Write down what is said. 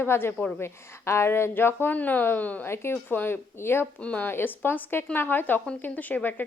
ভাঁজে পড়বে। আর যখন কি স্পঞ্জ কেক না হয় তখন কিন্তু সেই ব্যাটার।